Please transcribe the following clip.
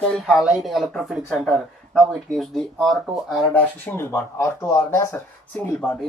Halide electrophilic center. Now it gives the R2R dash single bond, R2R dash single bond.